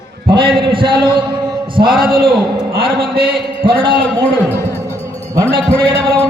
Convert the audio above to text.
15 నిమిషాలు. సారథులు 6 మంది, కొరడాలు 3. బండ కుడి ఎడమలో.